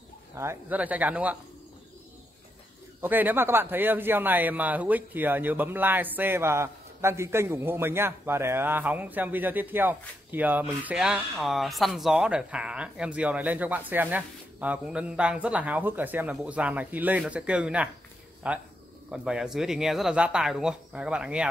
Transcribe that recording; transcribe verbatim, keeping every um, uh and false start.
Đấy, rất là chắc chắn đúng không ạ? Ok, nếu mà các bạn thấy video này mà hữu ích thì nhớ bấm like, share và đăng ký kênh ủng hộ mình nhá. Và để hóng xem video tiếp theo thì mình sẽ uh, săn gió để thả em diều này lên cho các bạn xem nhé. À, cũng đang rất là háo hức để xem là bộ dàn này khi lên nó sẽ kêu như nào. Đấy. Còn vậy ở dưới thì nghe rất là ra tài đúng không? Đấy, các bạn đã nghe.